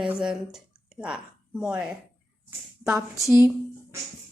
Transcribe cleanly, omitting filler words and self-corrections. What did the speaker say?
Prezent dla mojej babci.